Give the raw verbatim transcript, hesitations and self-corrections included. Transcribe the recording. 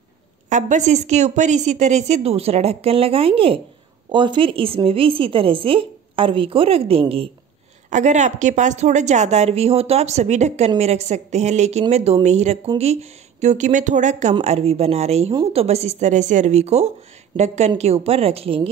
अब बस इसके ऊपर इसी तरह से दूसरा ढक्कन लगाएंगे और फिर इसमें भी इसी तरह से अरवी को रख देंगे। अगर आपके पास थोड़ा ज़्यादा अरवी हो तो आप सभी ढक्कन में रख सकते हैं, लेकिन मैं दो में ही रखूँगी क्योंकि मैं थोड़ा कम अरवी बना रही हूँ। तो बस इस तरह से अरवी को ढक्कन के ऊपर रख लेंगे।